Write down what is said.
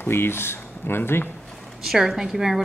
Please, Lindsay? Sure, thank you, Mayor.